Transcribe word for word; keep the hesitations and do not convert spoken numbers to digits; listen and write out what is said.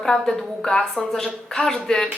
Naprawdę długa. Sądzę, że każdy